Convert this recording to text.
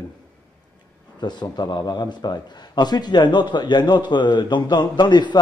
Ça, c'est Santa Barbara, mais c'est pareil. Ensuite, il y a un autre, donc dans les